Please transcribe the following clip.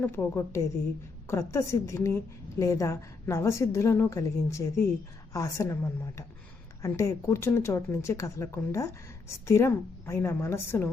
పోగొట్టేది, క్రొత్త సిద్ధిని లేదా నవసిద్ధులను కలిగించేది ఆసనం అన్నమాట. అంటే కూర్చున్న చోట నుంచి కదలకుండా స్థిరమైన మనస్సును.